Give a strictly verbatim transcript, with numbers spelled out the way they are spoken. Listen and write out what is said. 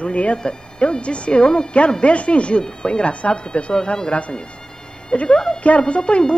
Julieta, eu disse, eu não quero beijo fingido. Foi engraçado que as pessoas acharam graça nisso. Eu digo, eu não quero, pois eu estou em busca.